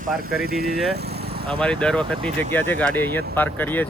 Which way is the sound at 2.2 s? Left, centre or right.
Right.